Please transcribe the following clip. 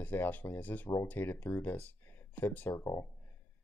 Ashley, as this rotated through this fib circle.